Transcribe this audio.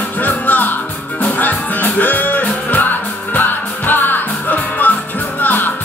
Killa, Happy Day.